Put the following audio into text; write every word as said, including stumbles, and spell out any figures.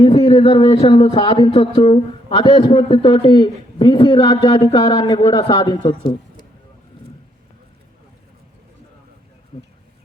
BC రిజర్వేషన్లు సాధించవచ్చు. అదే స్ఫూర్తితోటి బీసీ రాజ్యాధికారాన్ని కూడా సాధించవచ్చు.